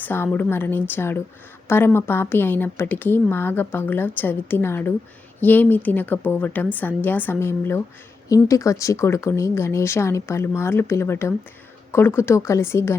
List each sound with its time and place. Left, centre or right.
0.0 s speech: centre